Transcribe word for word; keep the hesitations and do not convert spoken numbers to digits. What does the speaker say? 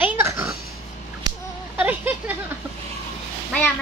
Ay, naku. Aray na. Mayaman.